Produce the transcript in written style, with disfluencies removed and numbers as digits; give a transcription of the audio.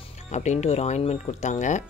அப்படின்ட்டு ஒரு ஆயின்மெண்ட் கொடுத்தாங்க.